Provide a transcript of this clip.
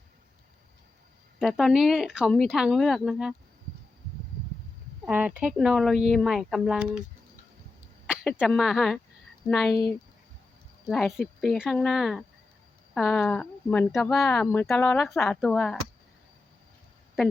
แต่ตอนนี้เขามีทางเลือกนะคะ เทคโนโลยีใหม่กำลัง จะมาในหลายสิบปีข้างหน้า เหมือนกับว่า เหมือนกับรอรักษาตัว เป็น